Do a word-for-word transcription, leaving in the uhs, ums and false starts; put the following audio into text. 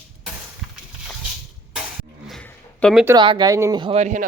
તો મિત્રો, આ ગાયની મેં હવારે છે ને.